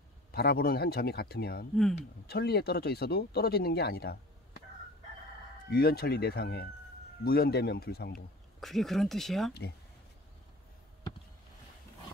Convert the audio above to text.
바라보는 한 점이 같으면 천리에 떨어져 있어도 떨어져 있는 게 아니다. 유연천리 내상회, 무연대면 불상보. 그게 그런 뜻이야? 네.